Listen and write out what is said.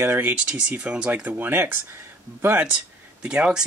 Other HTC phones like the One X. But the Galaxy